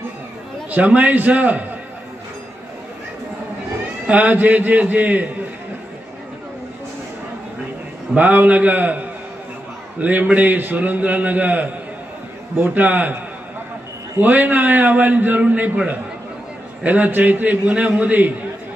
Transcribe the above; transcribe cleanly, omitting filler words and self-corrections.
સમય છે. આ જે જે જે ભાવનગર, લીંબડી, સુરેન્દ્રનગર, બોટાદ, કોઈને અહીંયા આવવાની જરૂર નહીં પડે. એના ચૈત્રી પૂનમ સુધી.